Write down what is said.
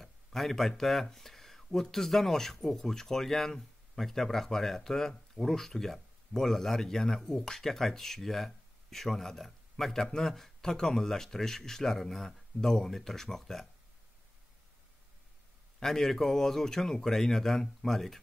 Ayni paytda 30 dan oshiq o'quvchi qolgan. Maktab rahbariyati urush tugab, bolalar yana o'qishga qaytishiga ishonadi. Maktabni takomillashtirish ishlarini davom ettirishmoqda. Amerika ovozi uchun Ukrainadan Malik.